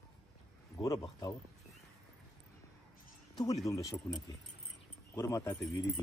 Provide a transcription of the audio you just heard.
ګوره بختاور، ته ولې دومره شکونه کوې؟ ګوره ما تا ته ویلي دي.